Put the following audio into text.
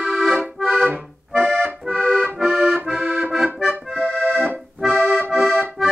(no speech)